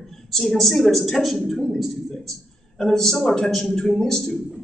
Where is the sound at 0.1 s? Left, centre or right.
Centre.